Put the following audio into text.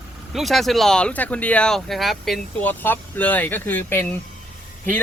ลูกชายสุดหล่อลูกชายคนเดียวนะครับ เป็นตัวท็อปเลยก็คือเป็น